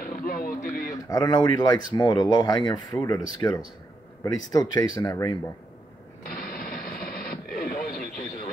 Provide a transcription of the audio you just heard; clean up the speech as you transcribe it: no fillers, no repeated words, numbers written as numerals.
I don't know what he likes more, the low-hanging fruit or the Skittles. But he's still chasing that rainbow. He's always been chasing the